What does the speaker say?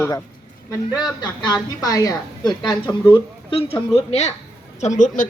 ครับ มันเริ่มจากการที่ใบอ่ะเกิดการชำรุด ซึ่งชำรุดเนี้ยชำรุดมา